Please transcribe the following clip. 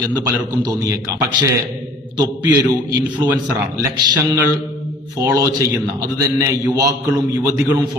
എന്ന് പലർക്കും തോന്നിയേക്കാം. പക്ഷേ തൊപ്പിയൊരു ഇൻഫ്ലുവൻസറാണ്. ലക്ഷങ്ങൾ ഫോളോ ചെയ്യുന്ന, അത് തന്നെ യുവാക്കളും യുവതികളും.